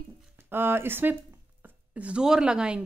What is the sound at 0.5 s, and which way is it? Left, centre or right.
Speech, right.